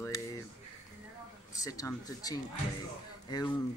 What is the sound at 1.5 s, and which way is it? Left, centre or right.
Speech, centre.